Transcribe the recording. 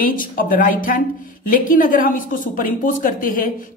Of the right hand. लेकिन अगर हम इसको सुपर इंपोज करते हैं।